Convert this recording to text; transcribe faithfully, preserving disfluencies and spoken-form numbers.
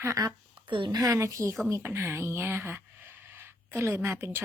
ถ้าอัพเกิน ห้า นาทีก็มีปัญหาอย่างเงี้ยนะคะ ก็เลยมาเป็น